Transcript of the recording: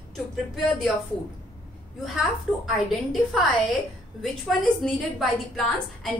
to prepare their food. You have to identify which one is needed by the plants and